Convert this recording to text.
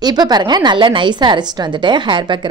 இப்போ பாருங்கள், நல்லா நைஸாக அரைச்சிட்டு வந்துட்டேன். Hair pack.